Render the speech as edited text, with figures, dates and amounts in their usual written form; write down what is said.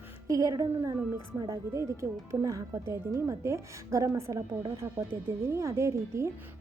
ಈಗ ಎರಡನ್ನೂ ನಾನು ಮಿಕ್ಸ್ ಮಾಡಾಗಿದೆ. ಇದಕ್ಕೆ ಉಪ್ಪನ್ನು ಹಾಕೋತಾ ಇದ್ದೀನಿ ಮತ್ತು ಗರಂ ಮಸಾಲ ಪೌಡರ್ ಹಾಕೋತಾ ಇದ್ದೀನಿ. ಅದೇ ರೀತಿ.